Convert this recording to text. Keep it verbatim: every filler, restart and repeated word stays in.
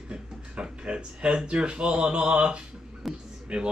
Our pets' heads are falling off.